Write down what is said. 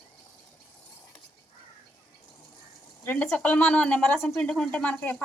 2 చుక్కలు మనం నిమ్మరసం పిండుకుంటే మనకి.